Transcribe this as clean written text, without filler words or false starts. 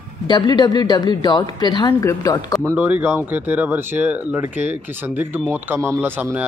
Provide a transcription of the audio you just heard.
www.pradhangroup.com। Mandori गांव के 13 वर्षीय लड़के की संदिग्ध मौत का मामला सामने आया।